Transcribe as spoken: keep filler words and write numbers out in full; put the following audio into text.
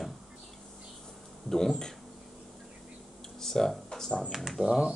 Donc, ça, ça revient là-bas.